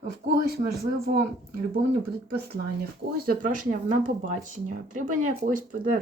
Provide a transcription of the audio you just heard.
В когось, можливо, любовні будуть послання, в когось запрошення на побачення, отримання якогось подарунку.